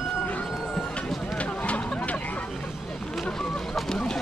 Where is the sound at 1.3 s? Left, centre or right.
Left.